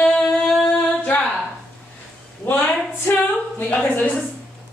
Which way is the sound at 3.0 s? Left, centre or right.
Left.